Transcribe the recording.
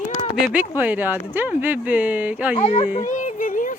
Bebek bu herhalde değil mi? Bebek. Ay. Evet.